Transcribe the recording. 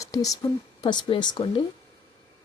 Tea spoon పసుపు వేసుకోండి.